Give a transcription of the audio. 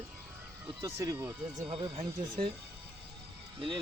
উত্তর শ্রীপুর। যেভাবে ভাঙতেছে।